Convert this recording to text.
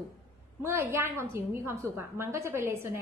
เมื่อย่านความถี่มีความสุขอ่ะมันก็จะเป็น resonance.